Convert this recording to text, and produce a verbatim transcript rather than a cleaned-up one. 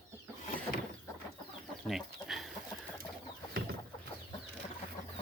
นี่